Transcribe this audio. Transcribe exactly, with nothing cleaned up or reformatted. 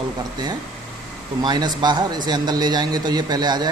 करते हैं तो माइनस बाहर, इसे अंदर ले जाएंगे तो ये पहले आ जाएगा।